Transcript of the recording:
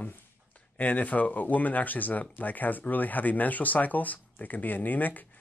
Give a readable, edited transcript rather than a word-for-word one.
And if a woman actually has really heavy menstrual cycles, they can be anemic.